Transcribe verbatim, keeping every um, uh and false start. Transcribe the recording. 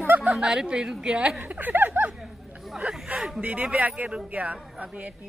हमारे पे रुक गया है। दीदी पे आके रुक गया। अभी।